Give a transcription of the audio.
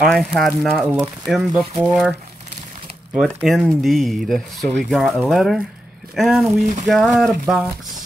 I had not looked in before, but indeed. So we got a letter and we got a box.